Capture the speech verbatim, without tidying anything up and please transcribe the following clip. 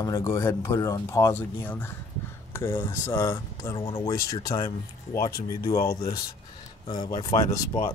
I'm gonna go ahead and put it on pause again because uh, I don't wanna waste your time watching me do all this. Uh, if I find a spot.